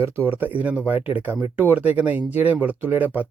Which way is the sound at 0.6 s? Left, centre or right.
Centre.